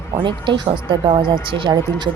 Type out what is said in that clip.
অনেকটাই সস্তায় পাওয়া যাচ্ছে, 350।